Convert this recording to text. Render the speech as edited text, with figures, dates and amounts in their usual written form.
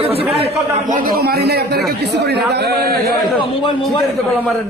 আপনাদের কেউ মারি নাই, আপনারা কেউ কিছু করি নাই। মোবাইল। মারেন।